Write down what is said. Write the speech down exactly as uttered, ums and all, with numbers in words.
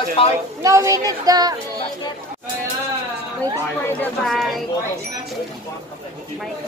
No, we need the... Waiting for the bike. Bike.